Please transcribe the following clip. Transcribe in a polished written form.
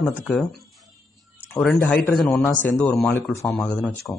உதாரணத்துக்கு ஒரு ரெண்டு ஹைட்ரஜன் ஒன்றா சேர்ந்து ஒரு மாலிகுல் ஃபார்ம் ஆகுதுன்னு வச்சுக்கோங்க.